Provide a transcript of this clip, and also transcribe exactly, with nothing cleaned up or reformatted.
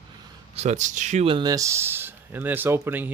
So it's two in this, in this opening here.